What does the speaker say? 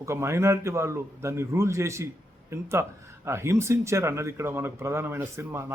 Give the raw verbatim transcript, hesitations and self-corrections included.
ఒక మైనారిటీ వాళ్ళు దాన్ని రూల్ చేసి ఎంత ఆ, హింసించారు అన్నది ఇక్కడ మనకు ప్రధానమైన సినిమా.